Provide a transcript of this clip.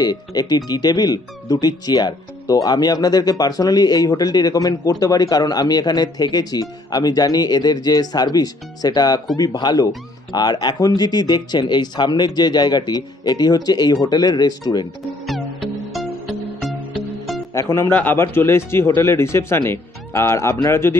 একটি টি টেবিল, দুটি চেয়ার। তো আমি আপনাদেরকে পার্সোনালি এই হোটেলটি রেকমেন্ড করতে পারি, কারণ আমি এখানে থেকেছি, আমি জানি এদের যে সার্ভিস সেটা খুবই ভালো। আর এখন যেটি দেখছেন এই সামনের যে জায়গাটি, এটি হচ্ছে এই হোটেলের রেস্টুরেন্ট। এখন আমরা আবার চলে এসেছি হোটেলের রিসেপশানে। আর আপনারা যদি